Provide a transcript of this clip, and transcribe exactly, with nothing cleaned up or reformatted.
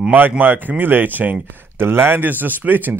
Magma accumulating, the land is splitting.